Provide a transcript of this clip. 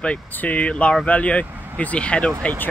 Spoke to Lara Veglio, who's the head of HR